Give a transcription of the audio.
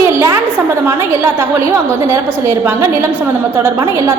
Land சம்மந்தமான எல்லா தகவலையும் அங்கே வந்து நிரப்ப சொல்லியிருப்பாங்க. நிலம் சம்மந்தமாக தொடர்பான எல்லா